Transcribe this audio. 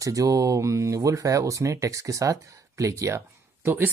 जो वुल्फ है उसने टेक्स के साथ प्ले किया। तो इस।